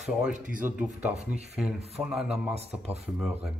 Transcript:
Für euch, dieser Duft darf nicht fehlen von einer Masterparfümeurin.